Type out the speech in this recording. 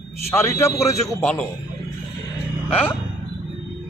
শাড়িটা পরেছে খুব ভালো। হ্যাঁ।